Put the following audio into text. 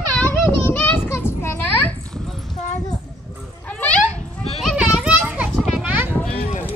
నేనే వేసుకొచ్చినానా? కాదు అమ్మా, నేను వేసుకొచ్చినానా?